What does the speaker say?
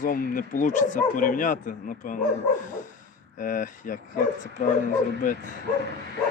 Не вийде порівняти, напевно. Як це правильно зробити?